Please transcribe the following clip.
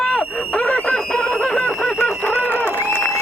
Protestomuzu gerçekleştiriyoruz.